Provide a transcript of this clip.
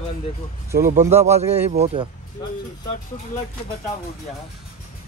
देखो। चलो बंदा बच गया, यही बहुत है। 60 फुट लग के बचाव हो गया है।